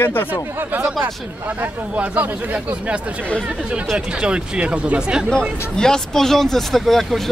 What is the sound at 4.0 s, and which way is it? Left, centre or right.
Speech, centre.